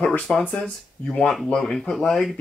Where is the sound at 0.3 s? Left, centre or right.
Centre.